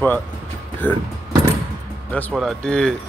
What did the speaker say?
But that's what I did.